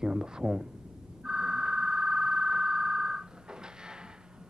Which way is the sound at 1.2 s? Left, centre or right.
Centre.